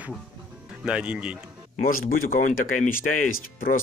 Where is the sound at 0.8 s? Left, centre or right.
Centre.